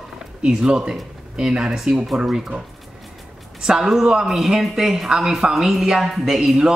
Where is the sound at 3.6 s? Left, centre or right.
Centre.